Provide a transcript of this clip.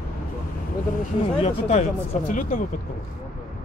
Ви, до речі, знаєте, Ну, я питаю, що це за меценат? це абсолютно випадково.